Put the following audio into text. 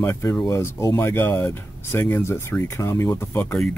My favorite was, oh my god, Sangan's at 3. Konami, what the fuck are you